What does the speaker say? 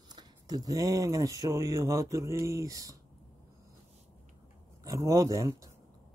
Today I'm going to show you how to release a rodent.